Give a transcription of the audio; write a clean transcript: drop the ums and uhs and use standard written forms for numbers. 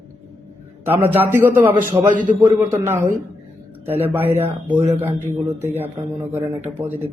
তা আমরা জাতিগতভাবে সবাই যদি পরিবর্তন না হই, তাহলে বহিরা কান্ট্রিগুলো থেকে আপনার মনে করেন একটা পজিটিভ।